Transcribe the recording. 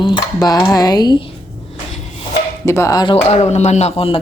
Bahay. 'Di ba araw-araw naman ako.